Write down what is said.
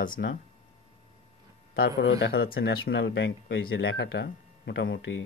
না। তারপরেও দেখা যাচ্ছে ন্যাশনাল ব্যাংক, ওই যে লেখাটা মোটামুটি।